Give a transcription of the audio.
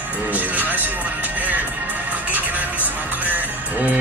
She look like she wanna marry me. I'm geeking, I need some more clarity.